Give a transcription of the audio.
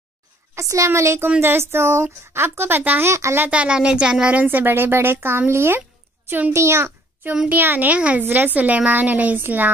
अस्सलाम वालेकुम दोस्तों, आपको पता है अल्लाह ताला ने जानवरों से बड़े बड़े काम लिए। चुमटियाँ ने हज़रत सुलेमान अलैहिस्सलाम।